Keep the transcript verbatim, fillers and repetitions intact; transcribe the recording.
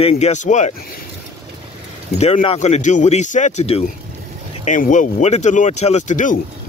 Then guess what? They're not gonna do what he said to do. And what, what did the Lord tell us to do?